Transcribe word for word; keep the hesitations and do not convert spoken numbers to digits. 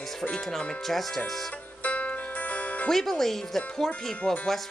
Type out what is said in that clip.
For economic justice. We believe that poor people of West